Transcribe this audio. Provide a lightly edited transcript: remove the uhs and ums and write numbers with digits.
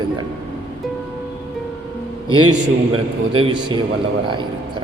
இயேசு உங்களுக்கு உதவி செய்ய வல்லவராயிருக்கிறார்.